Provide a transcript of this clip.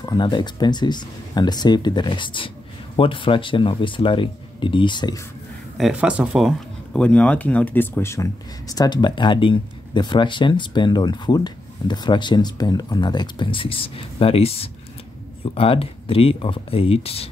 On other expenses and saved the rest. What fraction of his salary did he save? First of all, when you are working out this question, start by adding the fraction spent on food and the fraction spent on other expenses. That is, you add 3 of 8.